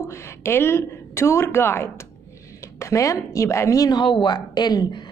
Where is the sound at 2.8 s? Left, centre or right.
Left.